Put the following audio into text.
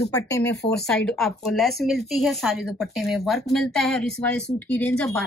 दुपट्टे में four side आपको लेस मिलती है, सारे दुपट्टे में वर्क मिलता है। और इस वाले सूट की रेंज है।